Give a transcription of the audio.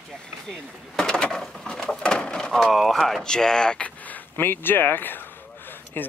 Oh, hi, Jack. Meet Jack. He's